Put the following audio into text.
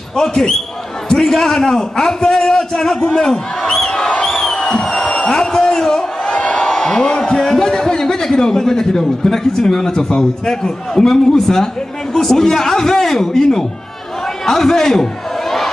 Okay, turi ngaha naho aveyo canke agumeho? Aveyo. Okay. Ngoja, ngoja, ngoja kidogo, ngoja kidogo. Kuna kitu nimeona tofauti. Ego. Umemgusa? Nimemgusa. Uya aveyo ino. Aveyo.